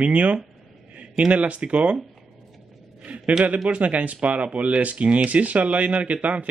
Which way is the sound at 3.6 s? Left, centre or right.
Right.